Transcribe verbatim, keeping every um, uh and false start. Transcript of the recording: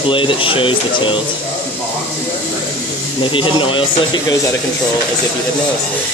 Display that shows the tilt. And if you hit an oil slick, it goes out of control as if you hit an oil slick.